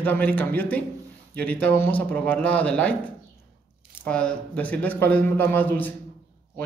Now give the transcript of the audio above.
La American Beauty. Y ahorita vamos a probar la Delight para decirles cuál es la más dulce. O